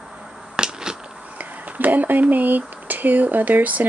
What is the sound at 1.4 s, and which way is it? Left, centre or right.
Speech, right.